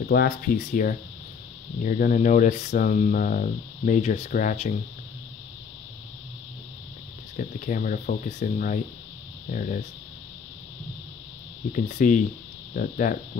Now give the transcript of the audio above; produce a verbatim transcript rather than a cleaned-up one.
The glass piece here, you're gonna notice some uh, major scratching. Just get the camera to focus in right. There it is. You can see that that